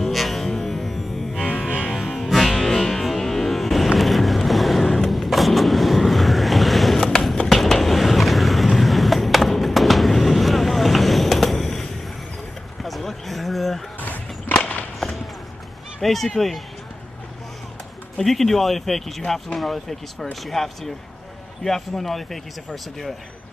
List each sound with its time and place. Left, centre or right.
0.0 s music: centre
2.4 s music: centre
7.4 s vehicle: centre
12.8 s a sound: centre
13.9 s vehicle: left
16.0 s speech: centre
18.1 s speech: centre